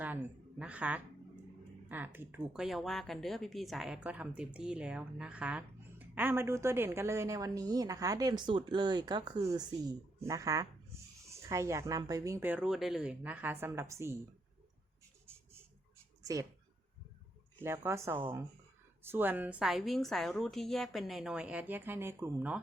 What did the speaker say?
กันนะคะ ผิดถูกก็อย่าว่ากันเด้อพี่ๆจ๋าแอดก็ทำเต็มที่แล้วนะคะ มาดูตัวเด่นกันเลยในวันนี้นะคะ เด่นสุดเลยก็คือ 4 นะคะ ใครอยากนำไปวิ่งไปรูดได้เลยนะคะสำหรับ 4 7 แล้วก็ 2 ส่วนสายวิ่งสายรูดที่แยกเป็นนอยๆแอดแยกให้ในกลุ่มเนาะ